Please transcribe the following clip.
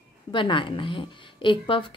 बनाना है। एक पफ।